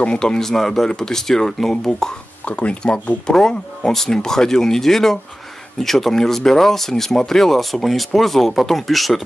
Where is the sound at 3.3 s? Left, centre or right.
Centre.